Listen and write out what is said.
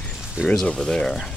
There is over there.